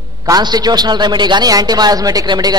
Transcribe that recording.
Constitutional remedy కానీ యాంటీమయాజ్మెటిక్ remedy.